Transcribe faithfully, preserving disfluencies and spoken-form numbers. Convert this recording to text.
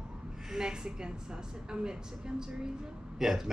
Mexican sausage, a Mexican chorizo. Yeah, it's.